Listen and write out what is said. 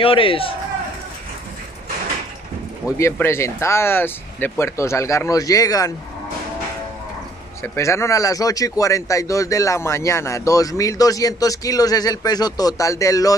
Señores, muy bien presentadas, de Puerto Salgar nos llegan. Se pesaron a las 8:42 de la mañana. 2200 kilos es el peso total del lote.